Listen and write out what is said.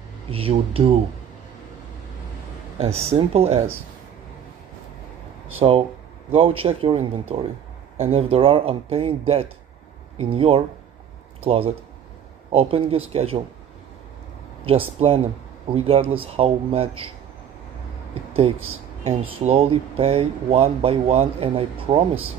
You do. As simple as. So go check your inventory, and if there are unpaid debt in your closet, open your schedule. Just plan them, regardless how much it takes, and slowly pay one by one, and I promise